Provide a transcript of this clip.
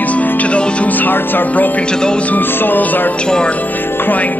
To those whose hearts are broken, to those whose souls are torn, crying.